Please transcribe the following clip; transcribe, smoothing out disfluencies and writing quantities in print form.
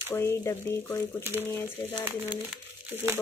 कोई डब्बी कोई कुछ भी नहीं है इसके साथ। इन्होंने किसी।